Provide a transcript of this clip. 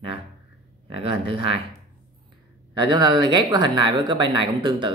Nè, là cái hình thứ hai. Rồi chúng ta ghép cái hình này với cái bên này cũng tương tự.